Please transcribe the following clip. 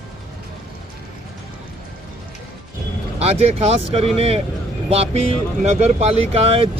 આજે ખાસ કરીને વાપી નગરપાલિકાએ.